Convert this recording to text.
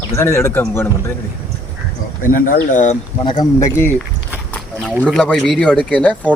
அப்படிதான் இதை எடுக்க வேணும் என்று என்னுடைய என்னென்றால் வணக்கம். இன்றைக்கு நான் உள்ளுக்குள்ள போய் வீடியோ எடுக்கல.